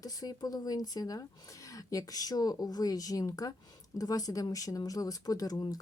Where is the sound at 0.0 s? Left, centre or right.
Left.